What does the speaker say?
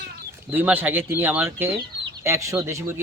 2 মাস আগে তিনি আমাকে 100 দেশি মুরগি।